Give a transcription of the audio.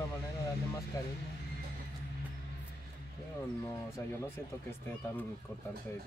Manera, darle más cariño. Pero no, o sea, yo no siento que esté tan cortante.